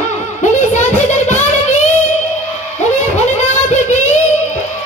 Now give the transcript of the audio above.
बोलिए सांचे दरबार की, बोलिए भोलेनाथ की।